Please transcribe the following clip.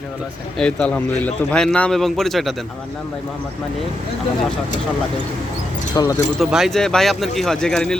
এই তো আলহামদুলিল্লাহ। তো ভাইয়ের নাম এবং পরিচয়টা দেন। আমার নাম ভাই মোহাম্মদ মানিক, আমার বাসা হচ্ছে সল্লাদেব। সল্লাদেব। তো ভাই, যে ভাই আপনার কি হয় যে গাড়ি নিল?